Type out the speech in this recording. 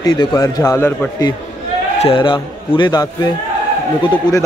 देखो यार, झालर पट्टी, चेहरा पूरे दांत पे, मेरे को तो पूरे।